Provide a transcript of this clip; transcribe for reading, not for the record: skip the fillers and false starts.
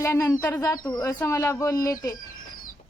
आल्यानंतर जा तू, असं मला बोलले ते.